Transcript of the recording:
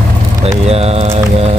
Thì.